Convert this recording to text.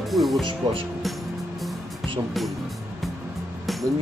Такую вот шпажку шампурную. На